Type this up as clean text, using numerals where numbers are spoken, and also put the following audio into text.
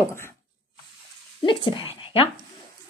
نكتبها هنايا.